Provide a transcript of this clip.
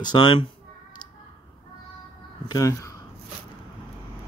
The same. Okay.